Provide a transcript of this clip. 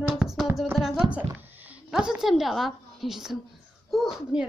17, 18, 19, 20. 20 jsem dala, takže jsem úplně.